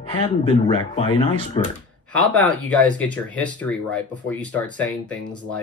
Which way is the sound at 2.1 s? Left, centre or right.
Centre.